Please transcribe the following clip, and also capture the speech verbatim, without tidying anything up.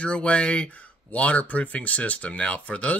Away waterproofing system. Now, for those